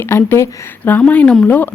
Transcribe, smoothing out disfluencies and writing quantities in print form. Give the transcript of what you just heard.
అంటే రామాయణంలో.